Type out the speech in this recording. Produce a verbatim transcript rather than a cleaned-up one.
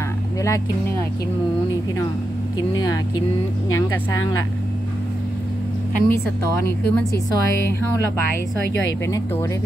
เวลากินเนื้อกินหมูนี่พี่น้องกินเนื้อกินหยังกะสร้างละ คันมีสตอนี่คือมันสิซอยเฮาระบายซอยย่อยไปในตัวได้。